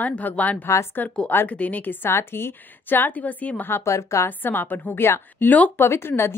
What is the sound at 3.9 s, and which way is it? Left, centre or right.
Speech, left.